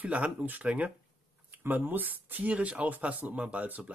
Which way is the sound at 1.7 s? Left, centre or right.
Right.